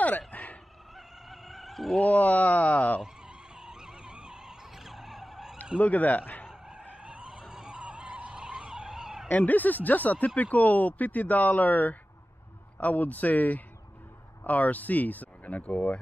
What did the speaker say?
At it. Wow. Look at that. And this is just a typical $50, I would say, RC. So we're gonna go